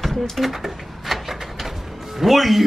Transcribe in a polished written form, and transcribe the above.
What are you?